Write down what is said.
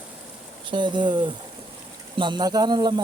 പക്ഷേ ഇത് നന്നാക്കാനുള്ള.